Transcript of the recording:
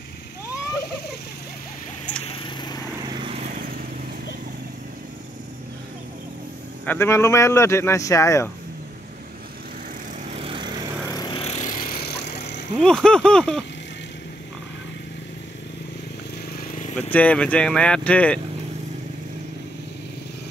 Kate melu-melu Adik Nasya ya. Becek, becek naik adik.